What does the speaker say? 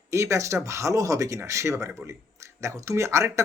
এই ব্যাচটা ভালো হবে কিনা সে ব্যাপারে বলি। দেখো, তুমি আরেকটা